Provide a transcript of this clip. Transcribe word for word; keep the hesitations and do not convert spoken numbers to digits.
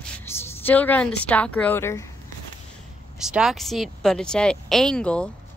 Still running the stock rotor, stock seat, but it's at an angle.